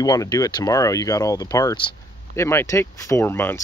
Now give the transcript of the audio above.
You want to do it tomorrow, you got all the parts. It might take 4 months.